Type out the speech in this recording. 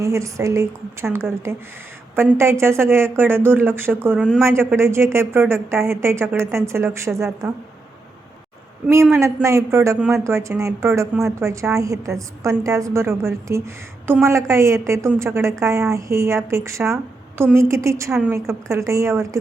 हेअरस्टाईलही खूप छान करते. पण त्याच्या सगळ्याकडं दुर्लक्ष करून माझ्याकडे जे काही प्रोडक्ट आहे त्याच्याकडे त्यांचं लक्ष जातं. मी म्हणत नाही प्रोडक्ट महत्त्वाचे नाहीत, प्रोडक्ट महत्त्वाचे आहेतच, पण त्याचबरोबर ती तुम्हाला काय येते, तुमच्याकडे काय आहे यापेक्षा तुम्ही किती छान मेकअप करते यावरती.